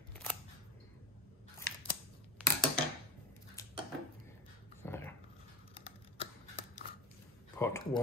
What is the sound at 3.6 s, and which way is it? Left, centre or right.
Dishes, centre.